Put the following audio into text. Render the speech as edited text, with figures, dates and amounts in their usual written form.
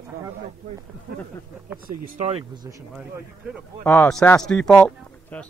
What's the starting position, buddy? SAS default.